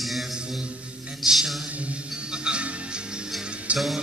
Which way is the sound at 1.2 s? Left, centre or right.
Centre.